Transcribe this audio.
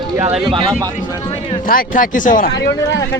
থাক থাক, কিছু হবে না।